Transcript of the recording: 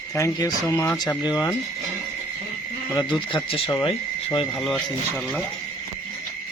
Thank you so much everyone. ওরা দুধ খাচ্ছে সবাই, সবাই ভালো আছে ইনশাল্লাহ।